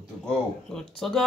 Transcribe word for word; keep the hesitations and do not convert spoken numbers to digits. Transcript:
To go. Good to go.